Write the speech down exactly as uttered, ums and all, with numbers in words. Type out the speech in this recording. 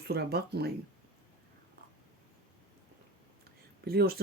Kusura bakmayın. Biliyorsunuz.